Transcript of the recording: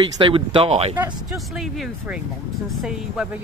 Weeks they would die. Let's just leave you 3 months and see whether